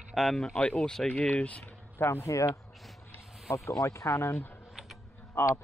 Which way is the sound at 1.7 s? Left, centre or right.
Left.